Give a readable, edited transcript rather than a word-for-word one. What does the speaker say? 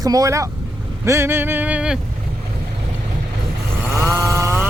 ขโมยแล้ว นี่นี่นี่นี่นี่